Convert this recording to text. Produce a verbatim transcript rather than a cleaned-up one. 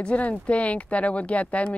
I didn't think that I would get that many.